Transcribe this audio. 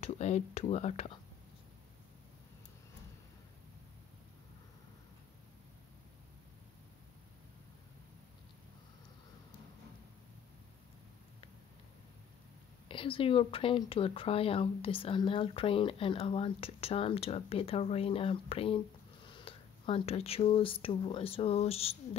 To add to water. As you are trying to try out this nail train, and I want to time to a better rain and print, want to choose to so.